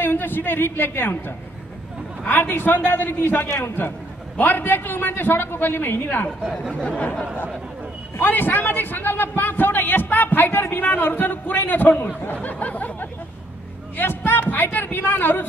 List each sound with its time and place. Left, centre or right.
0.0 s a woman's voice: left
8.2 s a man's voice: left
12.4 s a sound: left
13.9 s speech: left